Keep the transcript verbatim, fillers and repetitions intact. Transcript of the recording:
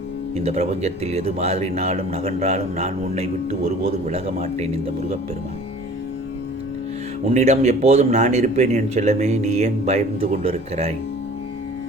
இந்த பிரபஞ்சத்தில் எது மாறினாலும் நகன்றாலும் நான் உன்னை விட்டு ஒருபோதும் விலக மாட்டேன். இந்த முருகப்பெருமான் உன்னிடம் எப்போதும் நான் இருப்பேன் என் செல்லமே. நீ ஏன் பயந்து கொண்டிருக்கிறாய்?